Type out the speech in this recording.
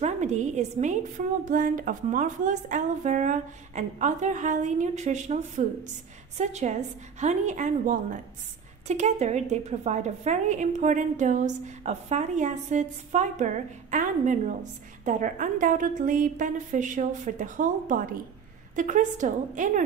Remedy is made from a blend of marvelous aloe vera and other highly nutritional foods, such as honey and walnuts. Together, they provide a very important dose of fatty acids, fiber, and minerals that are undoubtedly beneficial for the whole body. The crystal inner